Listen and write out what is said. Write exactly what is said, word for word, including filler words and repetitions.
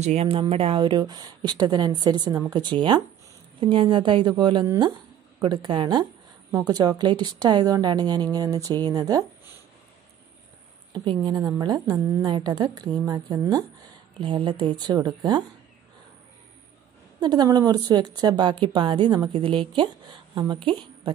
ചെയ്യാം. നമ്മുടെ ആ ഒരു ഇഷ്ടത്തിനനുസരിച്ച് നമുക്ക് ചെയ്യാം. അപ്പം ഞാനത് ഇതുപോലൊന്ന് കൊടുക്കുകയാണ്. മോൾക്ക് ചോക്ലേറ്റ് ഇഷ്ടമായതുകൊണ്ടാണ് ഞാൻ ഇങ്ങനെ ഒന്ന് ചെയ്യുന്നത്. അപ്പോൾ ഇങ്ങനെ നമ്മൾ നന്നായിട്ടത് ക്രീമാക്കി ഒന്ന് ലെയറിൽ തേച്ച് കൊടുക്കുക. എന്നിട്ട് നമ്മൾ മുറിച്ച് വെച്ച ബാക്കി പാതി നമുക്കിതിലേക്ക് അമക്കി.